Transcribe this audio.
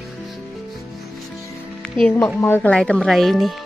យើងមកមើលកន្លែងដំរីនេះ។